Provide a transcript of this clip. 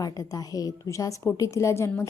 वाटत आहे. तुझ्याच पोटी तिला जन्म.